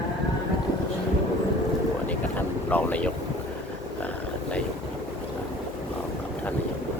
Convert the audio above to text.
อันนี้ก็ท่านรองนายก นายก รองกับท่านนายก